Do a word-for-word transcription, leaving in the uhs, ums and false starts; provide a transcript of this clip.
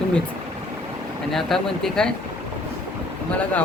तुम्हीच. आणि आता म्हणते काय मला गाव.